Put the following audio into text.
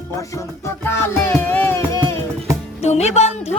বসন্তকালে। তুমি বন্ধু।